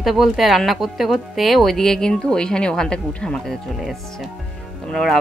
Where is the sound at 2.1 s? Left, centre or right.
Left.